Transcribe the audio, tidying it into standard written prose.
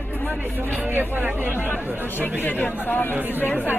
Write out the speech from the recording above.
Teşekkür ediyorum. Sağ olun. Sizlere.